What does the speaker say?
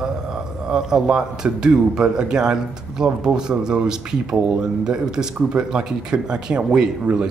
A lot to do, but again, I love both of those people, and this group, like I can't wait really.